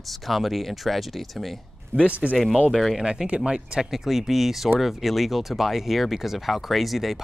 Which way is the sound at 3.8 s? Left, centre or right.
Centre.